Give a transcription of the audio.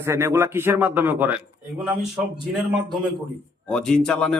এগুলা কিসের মাধ্যমে করেন? এগুলো আমি সব জিনের মাধ্যমে করি। ও, জিন চালানের।